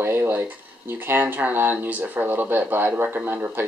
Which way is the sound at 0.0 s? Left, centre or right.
Right.